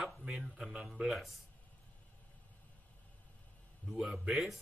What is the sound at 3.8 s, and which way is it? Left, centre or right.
Speech, left.